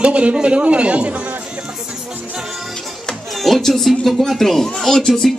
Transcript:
Número. 854, 854.